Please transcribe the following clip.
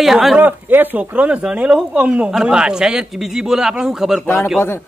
એ છોકરોને જણેલો હું કોમનો? અને ભાષા યાર બીજી બોલે, આપણે શું ખબર પડે?